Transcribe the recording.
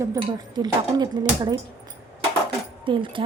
चमचाभर तेल टाकून घेतलेले आहे कढईत. तेल.